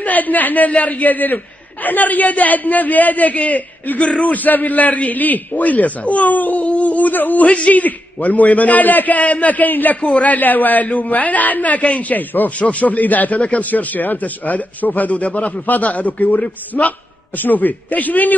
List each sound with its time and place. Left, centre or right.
0.0 s a man's voice: left